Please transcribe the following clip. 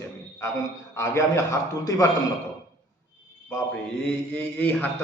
আমি এখন, আগে আমি হাত তুলতেই পারতাম না তো, বাপরে, এই এই এই হাতটা।